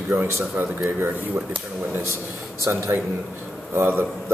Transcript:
Growing stuff out of the graveyard, Eternal Witness, Sun Titan, a lot of the